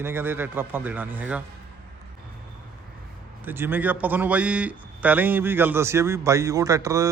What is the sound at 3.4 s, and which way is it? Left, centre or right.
A man's voice, centre.